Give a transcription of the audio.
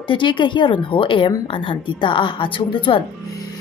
Teddy ke hi a rawn haw em? An han ti ta a, a chhungte chuan.